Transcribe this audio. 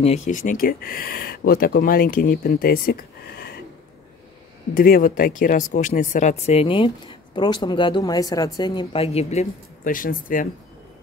Хищники. Вот такой маленький непентесик. Две вот такие роскошные сарацении. В прошлом году мои сарацении погибли в большинстве.